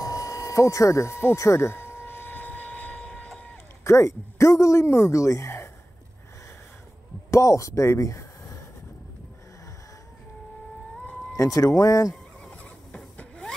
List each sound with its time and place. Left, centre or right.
0.0 s a sound: left; by 3.3 s centre
3.8 s speech: left
7.2 s speech: left
11.3 s speech: left
12.4 s vehicle: centre